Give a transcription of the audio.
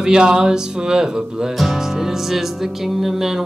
Yah is forever blessed. His is the kingdom and